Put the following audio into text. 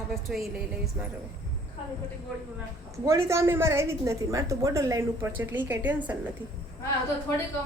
બસ જો એ લઈ લઈશ મારે હવે. ખાલી ખોટી ગોળીઓ ના ખાવ. ગોળી તો આમે મારે આવી જ નથી, મારે તો બોર્ડર લાઈન ઉપર છે એટલે એ કાંઈ ટેન્શન નથી. હા, તો થોડીક.